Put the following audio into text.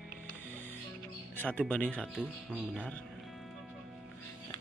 1:1 memang benar.